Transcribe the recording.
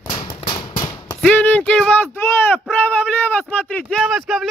Синенький, вас двое! Вправо-влево смотри! Девочка влево!